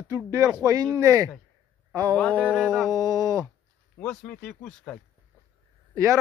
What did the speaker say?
توت ډېر خوین دی. او اوس مې تې کوز کړ. یاره.